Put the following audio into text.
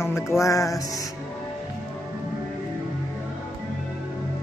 On the glass.